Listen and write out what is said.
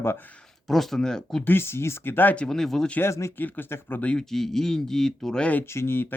Просто не кудись її скидати, і вони в величезних кількостях продають її Індії, Туреччині і так.